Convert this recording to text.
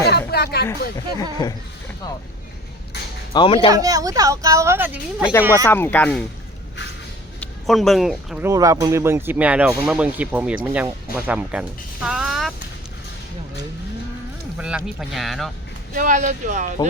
เพื่อการเปิดคลิป เอามันจัง แม่ผู้เฒ่าเก่าเขาก็จะมี มันจังบ่ซ้ำกัน คนเบิ่งสมมุติว่าเพิ่นไปเบิ่งคลิปแม่แล้วเพิ่นมาเบิ่งคลิปผมอีกมันยังบ่ซ้ำกัน ครับ เอ้ยมันรักมีพญาเนาะ เรียกว่ารถอยู่ ผม